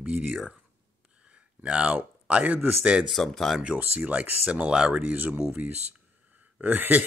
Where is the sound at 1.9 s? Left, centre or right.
Right.